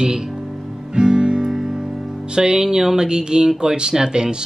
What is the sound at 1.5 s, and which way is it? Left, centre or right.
Speech, centre.